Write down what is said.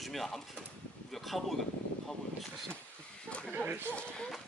주면 안 풀려. 우리가 카우보이가 돼. 카우보이 할 수 있어.